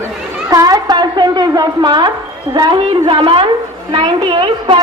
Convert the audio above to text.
Third percentage of marks, Zahir Zaman, 98.